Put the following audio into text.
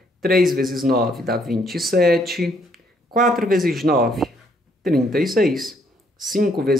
3 vezes 9 dá 27. 4 vezes 9, 36. 5 vezes